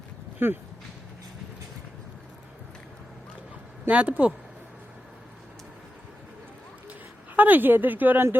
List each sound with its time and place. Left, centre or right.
0.3 s speech: right
3.8 s speech: centre
7.3 s speech: right